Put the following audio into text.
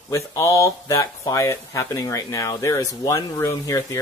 With all that quiet happening right now, there is one room here at the